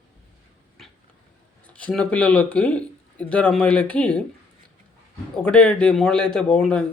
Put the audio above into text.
చిన్నపిల్లలకి ఇద్దరు అమ్మాయిలకి ఒకటే మోడల్ అయితే బాగుండని.